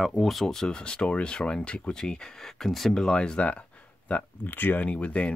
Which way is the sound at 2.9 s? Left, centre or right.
Centre.